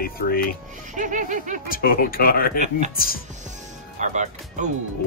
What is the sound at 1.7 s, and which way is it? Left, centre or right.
Speech, left.